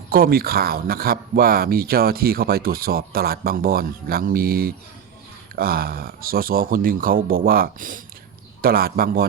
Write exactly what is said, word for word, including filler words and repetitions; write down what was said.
ก็มีข่าวนะครับว่ามีเจ้าหน้าที่เข้าไปตรวจสอบตลาดบางบอนหลังมี อ่าสสคนหนึ่งเขาบอกว่า ตลาดบางบอน